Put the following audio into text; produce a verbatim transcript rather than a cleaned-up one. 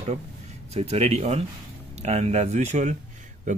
Laptop. So it's already on, and as usual we're